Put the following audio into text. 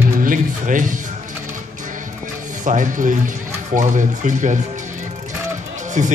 Links, rechts, seitlich, vorwärts, rückwärts. Sie